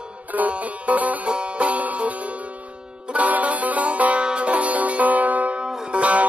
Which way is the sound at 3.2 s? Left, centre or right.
Right.